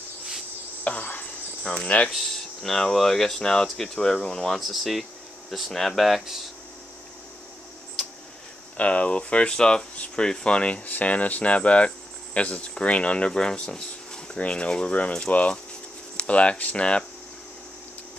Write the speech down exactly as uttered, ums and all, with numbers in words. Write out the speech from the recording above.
Um, next, now, well, I guess now let's get to what everyone wants to see, the snapbacks. Uh, well, first off, it's pretty funny, Santa snapback. I guess it's green underbrim since green overbrim as well. Black snap.